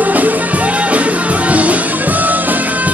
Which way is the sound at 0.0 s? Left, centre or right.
Right.